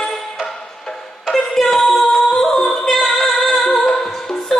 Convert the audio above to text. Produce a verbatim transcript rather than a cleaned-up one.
เป็นดวงดาว